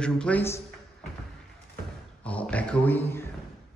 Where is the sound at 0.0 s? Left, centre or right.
Centre.